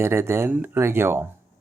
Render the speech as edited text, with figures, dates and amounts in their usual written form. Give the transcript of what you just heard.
Del Region.